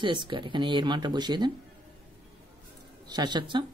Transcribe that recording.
Square. এখানে এর মানটা বসিয়ে দেন, 7 7।